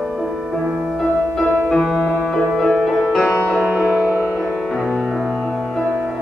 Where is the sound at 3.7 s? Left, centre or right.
Right.